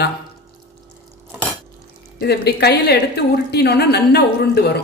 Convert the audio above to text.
இது இப்படி கையில் எடுத்து உருட்டினோன்னா நல்லா உருண்டு வரும்.